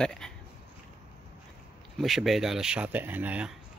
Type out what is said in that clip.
مش بعيد على الشاطئ هنايا.